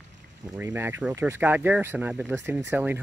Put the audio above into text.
RE/MAX Realtor Scott Garrison. I've been listing and selling